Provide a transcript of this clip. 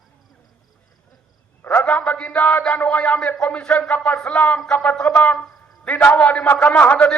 Razak Baginda dan orang yang ambil komisen kapal selam, kapal terbang, didakwa di mahkamah atau tidak?